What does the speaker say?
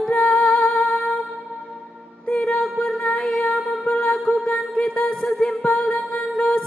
Dendam. Tidak pernah Ia memperlakukan kita setimpal dengan dosa.